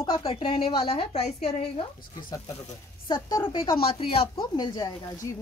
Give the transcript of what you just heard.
का कट रहने वाला है। प्राइस क्या रहेगा? इसकी 70 रुपये। 70 रुपए का मात्र ये आपको मिल जाएगा जी।